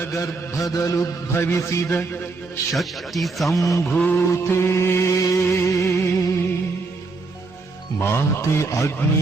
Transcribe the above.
ಗರ್ಭದಲುದ್ಭವಿಸಿದ ಶಕ್ತಿ ಸಂಭೂತೆ ಮಾತೆ ಅಗ್ನಿ.